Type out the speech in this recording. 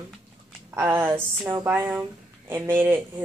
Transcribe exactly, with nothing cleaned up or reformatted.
uh, snow biome and made it his.